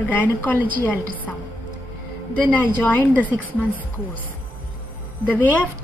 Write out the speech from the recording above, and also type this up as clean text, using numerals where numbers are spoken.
Gynaecology ultrasound. Then I joined the 6 months course. The way of